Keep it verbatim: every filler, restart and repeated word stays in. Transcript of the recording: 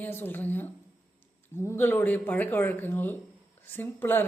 ஏன் சொல்கிறேங்க, உங்களுடைய பழக்க வழக்கங்கள் சிம்பிளாக.